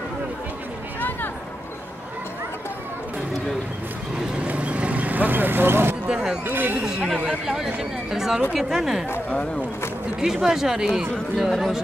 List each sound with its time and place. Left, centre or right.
4.5 s vehicle: right
6.0 s speech: centre
6.4 s speech: right
7.2 s speech: centre
10.2 s speech: centre
11.3 s speech: centre